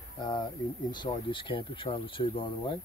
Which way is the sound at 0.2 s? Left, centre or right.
Centre.